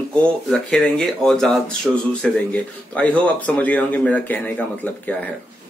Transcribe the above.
को रखे रहेंगे और ज्यादा शोज उसे देंगे। तो I hope आप समझ गए होंगे मेरा कहने का मतलब क्या है।